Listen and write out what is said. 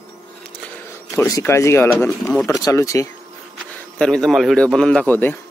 थोडीशी काळजी घ्यावं लागेल, मोटर चालूच आहे. तर मी तुम्हाला व्हिडिओ बनवून दाखवते.